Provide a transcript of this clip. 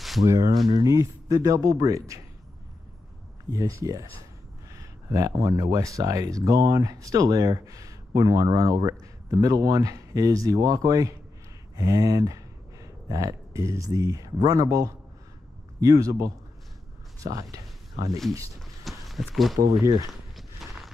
We are underneath the double bridge. Yes, yes. That one, the west side is gone. Still there. Wouldn't want to run over it. The middle one is the walkway, and that is the runnable, usable side on the east. Let's go up over here.